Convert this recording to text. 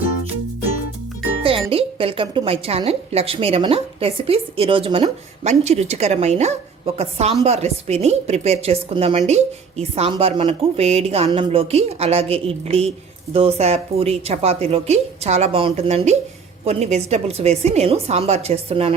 నమస్తే అండి, welcome to my channel Lakshmi Ramana recipes. ఈరోజు మనం మంచి రుచికరమైన ఒక సాంబార్ రెసిపీని ప్రిపేర్ చేసుకుందామండి. ఈ సాంబార్ మనకు వేడిగా అన్నంలోకి, అలాగే ఇడ్లీ, దోశ, పూరి, చపాతీలోకి చాలా బాగుంటుందండి. కొన్ని వెజిటబుల్స్ వేసి నేను సాంబార్ చేస్తున్నాను.